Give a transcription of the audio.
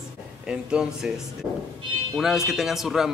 Entonces, una vez que tengan su rama,